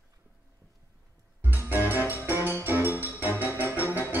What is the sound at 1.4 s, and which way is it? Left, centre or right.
Music, right.